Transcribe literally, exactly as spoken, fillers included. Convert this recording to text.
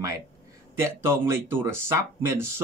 ម៉ែត្រ។ តាក់ទងលេខទូរស័ព្ទមាន